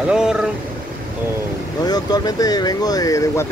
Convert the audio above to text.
Salvador? No, yo actualmente vengo de Guatemala.